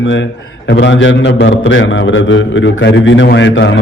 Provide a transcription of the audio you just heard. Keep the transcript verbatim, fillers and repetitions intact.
ഇന്ന് എബ്രഹാം ചേട്ടന്റെ ബർത്ത്ഡേ ആണ്. അവരത് ഒരു കരിദിനമായിട്ടാണ്.